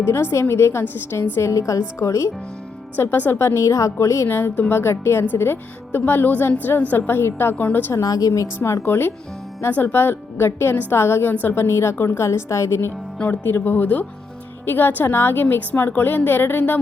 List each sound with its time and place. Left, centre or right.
0.0 s a woman's voice: left
1.4 s speech: left
2.9 s a woman's voice: left
4.3 s a woman's voice: left
4.8 s a woman's voice: left
7.9 s speech: left
8.5 s a woman's voice: left